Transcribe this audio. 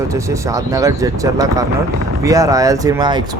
వచ్చేసి Shadnagar, Jadcherla, Kurnool via Rayalaseema.